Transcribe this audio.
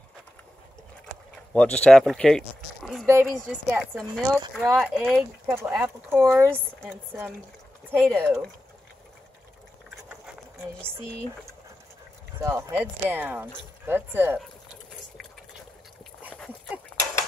What just happened, Kate? These babies just got some milk, raw egg, a couple apple cores, and some potato. As you see, it's all heads down, butts up.